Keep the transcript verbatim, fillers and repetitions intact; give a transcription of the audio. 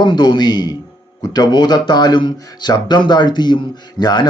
തോന്നി. കുറ്റബോധത്താലും ശബ്ദം താഴ്ത്തിയും ഞാൻ.